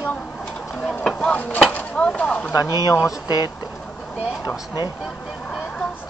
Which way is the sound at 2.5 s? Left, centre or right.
Left.